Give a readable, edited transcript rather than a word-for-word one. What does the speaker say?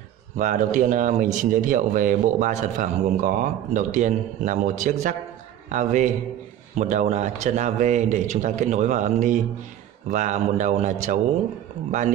Và đầu tiên mình xin giới thiệu về bộ ba sản phẩm gồm có: đầu tiên là một chiếc jack AV, một đầu là chân AV để chúng ta kết nối vào âm ly, và một đầu là chấu 3.